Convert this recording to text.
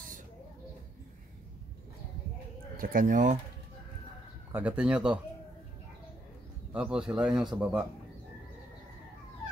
Tsaka nyo, kagatin nyo to. Tapos hilahin nyo sa baba.